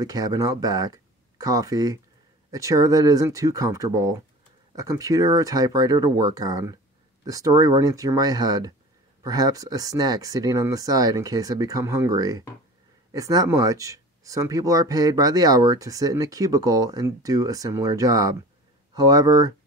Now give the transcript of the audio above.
The cabin out back, coffee, a chair that isn't too comfortable, a computer or a typewriter to work on, the story running through my head, perhaps a snack sitting on the side in case I become hungry. It's not much. Some people are paid by the hour to sit in a cubicle and do a similar job. However,